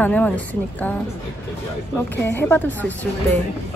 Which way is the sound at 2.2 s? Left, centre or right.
Centre.